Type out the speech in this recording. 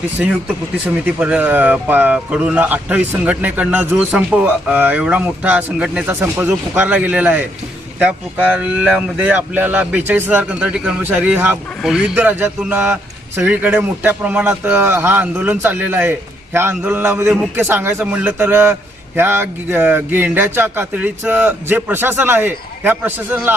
संयुक्त कृती समिती कडून 28 संघटनेकडनं जो संप एवढा मोठा संघटनेचा संप जो पुकारला गेलेला आहे, त्या पुकारल्यामध्ये आपल्याला 42,000 कंत्राटी कर्मचारी हा विविध राज्यातून सगळीकडे मोठ्या प्रमाणात हा आंदोलन चाललेलं आहे. ह्या आंदोलनामध्ये मुख्य सांगायचं म्हणलं तर ह्या गेंड्याच्या कातडीचं जे प्रशासन आहे, ह्या प्रशासनाला.